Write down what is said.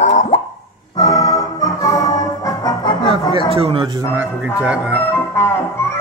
Yeah, if I get two nudges, I might fucking take that.